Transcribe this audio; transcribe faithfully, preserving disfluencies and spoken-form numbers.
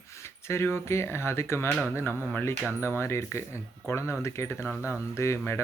சரி ஓகே, அதுக்கு மேலே வந்து நம்ம மல்லிக்கு அந்த மாதிரி இருக்குது. குழந்தை வந்து கேட்டதுனால தான் வந்து மேடம்.